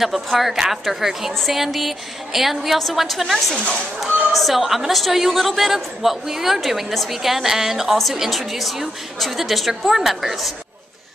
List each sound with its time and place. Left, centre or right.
0.0 s a woman's voice: centre
1.3 s a woman's voice: centre